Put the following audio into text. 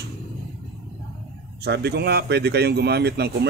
Sabi ko nga, pwede kayong gumamit ng commercial.